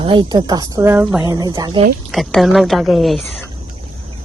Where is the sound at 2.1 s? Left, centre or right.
Centre.